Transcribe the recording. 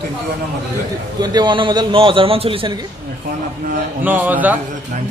21ৰ model. 21ৰ model, 9000মান চলিছে নেকি? এখন আপোনাৰ 9000।